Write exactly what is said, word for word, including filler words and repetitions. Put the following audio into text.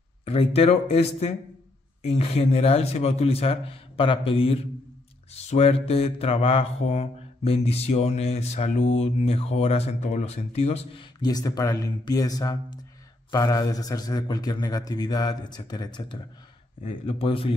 Reitero, este en general se va a utilizar para pedir suerte, trabajo, bendiciones, salud, mejoras en todos los sentidos, y este para limpieza, para deshacerse de cualquier negatividad, etcétera, etcétera. Eh, lo puedes utilizar.